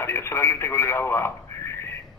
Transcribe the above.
Solamente con el abogado.